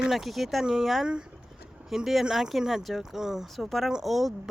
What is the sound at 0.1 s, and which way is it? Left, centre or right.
Speech, centre.